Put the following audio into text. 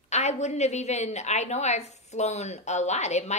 I wouldn't have even, I know I've flown a lot. It might